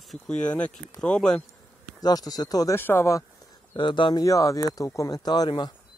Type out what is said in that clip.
Neki problem, zašto se to dešava, da mi javi eto u komentarima.